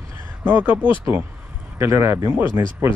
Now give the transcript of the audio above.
Ну а капусту кольраби можно использовать.